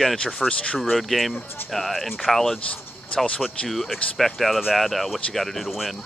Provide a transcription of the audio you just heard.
Again, it's your first true road game in college. Tell us what you expect out of that, what you got to do to win.